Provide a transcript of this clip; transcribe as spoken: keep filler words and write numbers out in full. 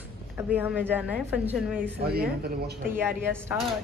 अभी हमें जाना है फंक्शन में, इसलिए तैयारियां स्टार्ट।